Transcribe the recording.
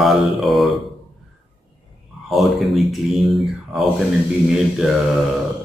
Or how it can be cleaned, how can it be made.